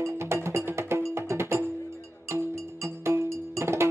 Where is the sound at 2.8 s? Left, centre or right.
Right.